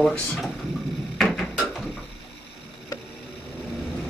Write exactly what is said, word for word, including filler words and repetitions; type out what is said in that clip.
Bollocks.